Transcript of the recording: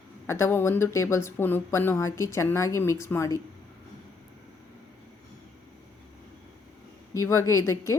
ಅಥವಾ 1 table spoon ಉಪ್ಪನ್ನು ಹಾಕಿ ಚೆನ್ನಾಗಿ ಮಿಕ್ಸ್ ಮಾಡಿ. ಇವಾಗ ಇದಕ್ಕೆ.